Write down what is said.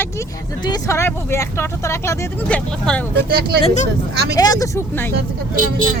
কি যে তুই সরাই ববি, একটা অটো তোর একলা দিয়ে দিবি, তুই একলা সরাই ববি। তো একলাই কিন্তু আমি এ তো সুখ নাই। আমি।